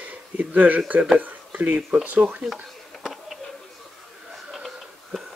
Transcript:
И даже когда клей подсохнет,